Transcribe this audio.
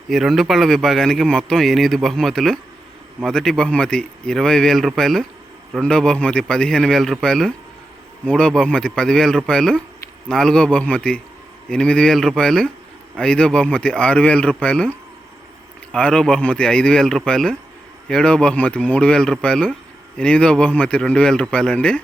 ఈ రెండు పళ్ళ విభాగానికి మొత్తం 8 బహుమతులు. మొదటి బహుమతి 20,000 రూపాయలు, రెండో బహుమతి 15,000 రూపాయలు, మూడో బహుమతి 10,000 రూపాయలు, నాలుగో బహుమతి 8,000 రూపాయలు, ఐదో బహుమతి 6,000 రూపాయలు, ఆరో బహుమతి 5,000 రూపాయలు, ఏడో బహుమతి 3,000 రూపాయలు, ఎనిమిదో బహుమతి 2,000 రూపాయలు అండి.